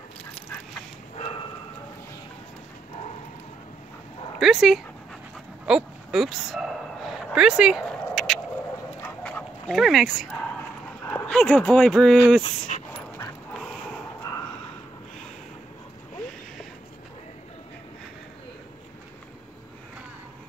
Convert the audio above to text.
Brucey. Oh, oops. Brucey. Come here, Max. Hi, good boy, Bruce.